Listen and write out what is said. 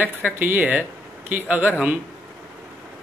next fact ये है कि अगर हम